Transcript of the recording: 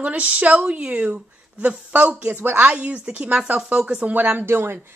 I'm going to show you the focus, what I use to keep myself focused on what I'm doing.